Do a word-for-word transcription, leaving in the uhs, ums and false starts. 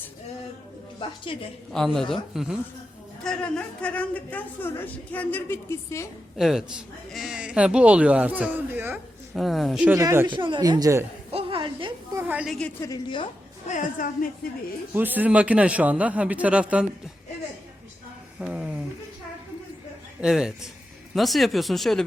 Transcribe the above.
E, bahçede. Anladım. Hı hı. Taranır. Tarandıktan sonra şu kendir bitkisi Evet. e, He, bu oluyor artık. Bu oluyor. Ha, şöyle bir dakika. İncelmiş olarak İnce. O halde bu hale getiriliyor. Bayağı zahmetli bir iş. Bu sizin makine şu anda. Ha, bir taraftan Evet. Ha, Bu da çarkımızdır. Evet. Nasıl yapıyorsunuz? Şöyle.